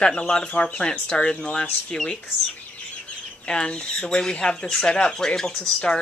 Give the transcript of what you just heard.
Gotten a lot of our plants started in the last few weeks, and the way we have this set up, we're able to start.